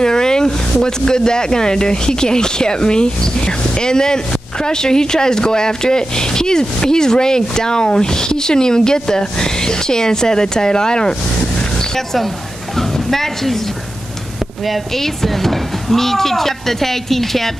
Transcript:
The ring, what's good that gonna do? He can't get me. And then Krusher, he tries to go after it. He's ranked down. He shouldn't even get the chance at the title. I don't. We have some matches. We have Ace and me, Kid Kept, the tag team champ.